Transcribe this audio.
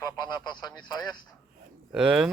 Pana ta samica jest?